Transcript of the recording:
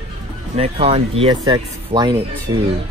Nikon DSX Flyknit 2.